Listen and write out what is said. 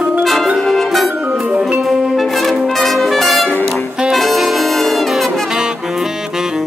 (no speech)